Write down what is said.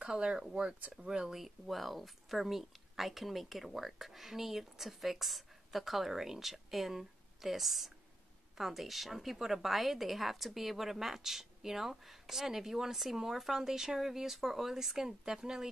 Color worked really well for me. I can make it work. Need to fix the color range in this foundation. Want people to buy it, they have to be able to match, you know? And if you want to see more foundation reviews for oily skin, definitely.